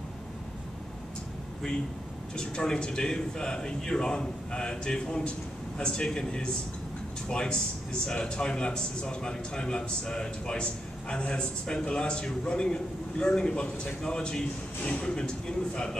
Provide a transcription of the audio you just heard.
We just returning to Dave, a year on, Dave Hunt has taken his time-lapse, his automatic time-lapse device, and has spent the last year learning about the technology, the equipment in the Fab.